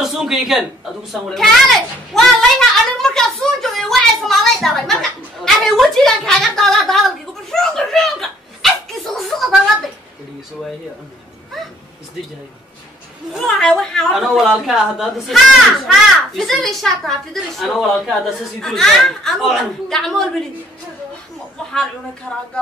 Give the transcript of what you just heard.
Suunka ii keen adigu saan wala. Kaale, waa layha aniga markaa suunjo iyo waxay samaaday dhalay marka arey wejigan kaaga daadaa hadalkii shuunka shuunka afkiisa usuqa daladay. Dhegeyso waayahay, cun, isdejihayo. Muxuu ahay waxaa horta? Anoo walaalkaa hadda sas. Haa, fidirishaa taha, fidirish. Anoo walaalkaa hadda sas ii. Ah, anugu gacmool beli waxaan cuni karaa.